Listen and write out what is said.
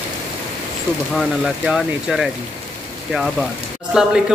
सुबहान अल्लाह, क्या नेचर है जी, क्या बात है। अस्सलाम वालेकुम।